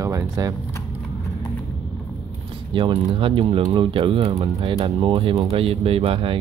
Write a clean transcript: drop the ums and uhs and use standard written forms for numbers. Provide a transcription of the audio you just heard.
Các bạn xem. Do mình hết dung lượng lưu trữ rồi, mình phải đành mua thêm một cái USB 32.